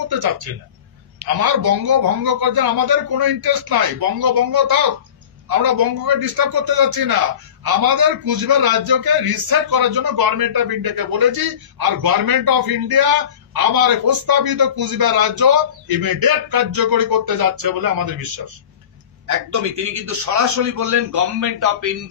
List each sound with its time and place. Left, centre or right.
1.4 s a man's voice: right
19.2 s a man's voice: right